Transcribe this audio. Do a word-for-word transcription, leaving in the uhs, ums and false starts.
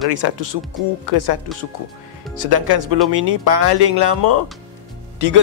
Dari satu suku ke satu suku. Sedangkan sebelum ini paling lama tiga.